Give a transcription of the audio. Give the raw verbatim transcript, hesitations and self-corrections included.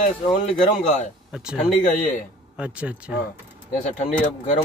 Only गर्म का है। अच्छा। ठंडी का ये है। अच्छा अच्छा। हाँ, जैसे ठंडी अब गर्म।